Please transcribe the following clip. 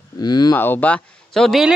Mao ba? So dili.